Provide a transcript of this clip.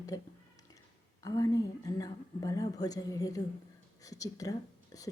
ಅವನೇ ನನ್ನ ಬಲಭುಜ ಹಿಡಿದು, ಸುಚಿತ್ರಾ.